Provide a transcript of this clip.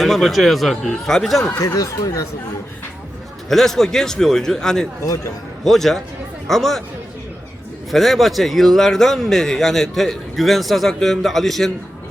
Ali Koç'a yazar diyorsun. Tabii canım. Tedesco'yu nasıl buluyor? Tedesco genç bir oyuncu. Hani Hoca. Hoca ama Fenerbahçe yıllardan beri yani Güven Sazak döneminde Ali Şen.